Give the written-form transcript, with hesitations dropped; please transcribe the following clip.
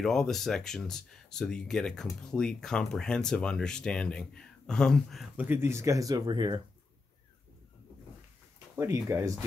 All the sections so that you get a complete, comprehensive understanding. Look at these guys over here. What do you guys